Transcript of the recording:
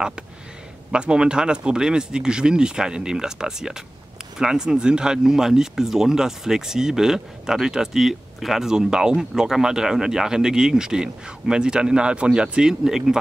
Ab. Was momentan das Problem ist, die Geschwindigkeit, in dem das passiert. Pflanzen sind halt nun mal nicht besonders flexibel, dadurch, dass die gerade so ein Baum locker mal 300 Jahre in der Gegend stehen. Und wenn sich dann innerhalb von Jahrzehnten irgendwas